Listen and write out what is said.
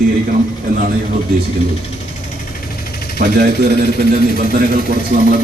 സ്വീകരിക്കണം എന്നാണ് ഞങ്ങൾ ഉദ്ദേശിക്കുന്നത്. പഞ്ചായത്ത് തെരഞ്ഞെടുപ്പിന്റെ നിബന്ധനകൾ കുറച്ച് നമ്മളെ.